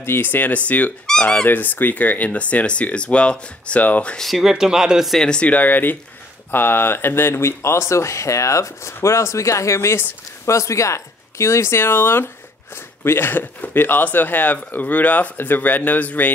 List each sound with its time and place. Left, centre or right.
0.0 s speech: left
1.0 s speech: centre
1.3 s speech: left
4.4 s speech: centre
5.2 s speech: centre
5.5 s speech: left